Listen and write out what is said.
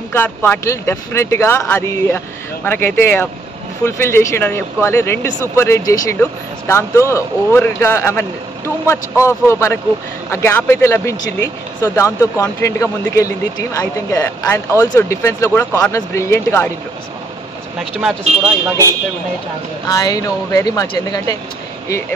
ఓంకార్ పాటిల్ డెఫినెట్గా అది మనకైతే ఫుల్ఫిల్ చేసిండు అని చెప్పుకోవాలి. రెండు సూపర్ రేట్ చేసిండు. దాంతో ఓవర్గా, I mean, too much of మనకు ఆ గ్యాప్ అయితే లభించింది. సో దాంతో కాన్ఫిడెంట్గా ముందుకెళ్ళింది team, I think. And also డిఫెన్స్లో కూడా కార్నర్స్ బ్రిలియంట్గా ఆడిండ్రు. నెక్స్ట్ మ్యాచెస్ కూడా ఇలాగే ఆడితే విన్ అయ్యే chance? I know very much, ఎందుకంటే.